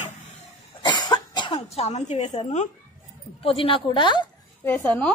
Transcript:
చామంతి వేసాను, పుదీనా కూడా వేసాను.